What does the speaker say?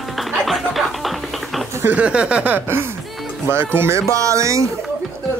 Vai comer bala, hein?